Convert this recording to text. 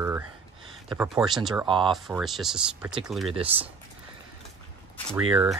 The proportions are off, or it's just particularly this rear.